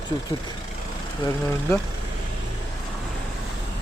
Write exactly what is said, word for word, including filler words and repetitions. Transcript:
Türklerin önünde.